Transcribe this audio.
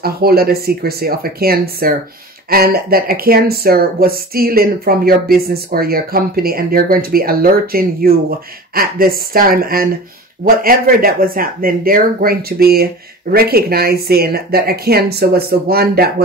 A whole lot of secrecy of a Cancer, and that a Cancer was stealing from your business or your company, and they're going to be alerting you at this time. And whatever that was happening, they're going to be recognizing that a Cancer was the one that